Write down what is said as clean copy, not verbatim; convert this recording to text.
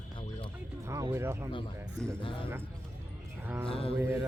Avera. Avera.